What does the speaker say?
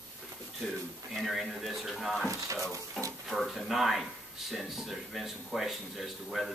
To enter into this or not. So for tonight, since there's been some questions as to whether